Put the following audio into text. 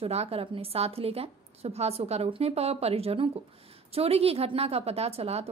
चुरा कर अपने साथ ले गए। सुबह सोकर उठने पर परिजनों को चोरी की घटना का पता चला तो।